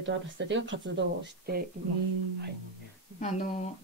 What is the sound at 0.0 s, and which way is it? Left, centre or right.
Speech, right.